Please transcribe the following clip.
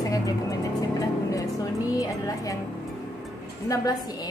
Sangat recommended. Saya pernah guna. So ni adalah yang 16 cm.